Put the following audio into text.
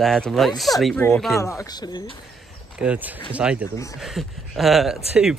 Dead. I'm like sleepwalking. Really well, actually. Good, because I didn't. Two.